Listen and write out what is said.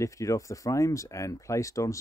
Lifted off the frames and placed on